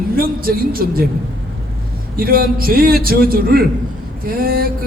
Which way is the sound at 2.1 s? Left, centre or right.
Right.